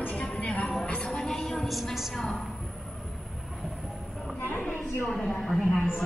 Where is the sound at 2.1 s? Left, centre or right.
Centre.